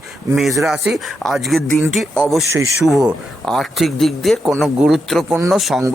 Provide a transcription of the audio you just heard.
মেষ রাশি, আজকের দিনটি অবশ্যই শুভ। আর্থিক দিক দিয়ে কোনো গুরুত্বপূর্ণ সংবাদ।